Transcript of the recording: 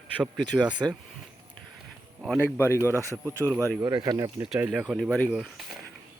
সব কিছুই আছে। অনেক বাড়িঘর আছে, প্রচুর বাড়িঘর। এখানে আপনি চাইলে এখনই বাড়িঘর।